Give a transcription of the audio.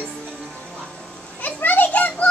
It's ready to get.